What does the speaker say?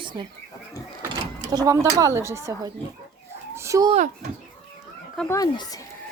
Тож вам давали вже сьогодні. Що? Кабаниси.